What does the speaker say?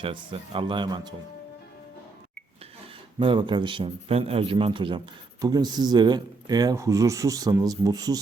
Size. Allah'a emanet olun. Merhaba kardeşlerim, ben Ercüment Hocam. Bugün sizlere eğer huzursuzsanız, mutsuz